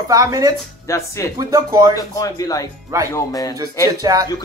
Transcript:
5 minutes. That's it. Put the coin. Put the coin, be like, right, yo, man. Just chit chat. You.